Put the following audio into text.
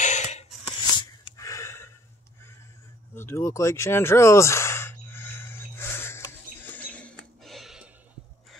Those do look like chanterelles.